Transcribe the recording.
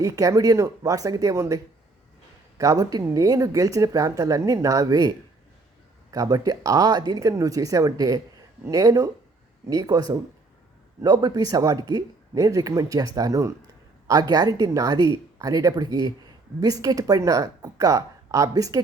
ఈ కామెడియన్ వాడి సంగతి ఏముంది? కాబట్టి నేను గెలిచిన ప్రాంతాలన్నీ నావే. కాబట్టి దీనికన్నా నువ్వు చేసావంటే నేను నీకోసం నోబెల్ పీస్ అవార్డుకి నేను రికమెండ్ చేస్తాను, ఆ గ్యారంటీ నాది అనేటప్పటికీ బిస్కెట్ పడిన కుక్క ఆ బిస్కెట్.